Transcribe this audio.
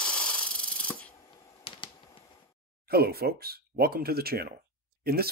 Hello folks, welcome to the channel. In this